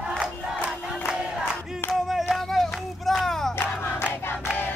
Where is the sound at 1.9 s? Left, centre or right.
Centre.